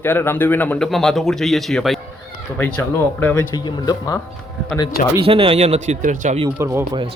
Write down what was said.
અત્યારે રામદેવીના મંડપમાં માધવપુર જઈએ છીએ ભાઈ. તો ભાઈ ચાલો, આપણે હવે જઈએ મંડપમાં. અને ચાવી છે ને અહીંયા નથી અત્યારે, ચાવી ઉપર પડે છે.